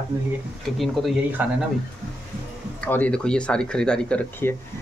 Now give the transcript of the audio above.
अपने लिए, क्योंकि इनको तो यही खाना है ना अभी। और ये देखो ये सारी खरीदारी कर रखी है।